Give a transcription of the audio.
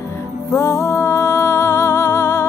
Fall.